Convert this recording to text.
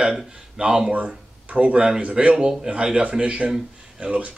Now more programming is available in high definition and looks